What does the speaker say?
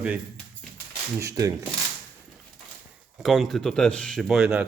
Niż tynk. Kąty to też się boję nawet.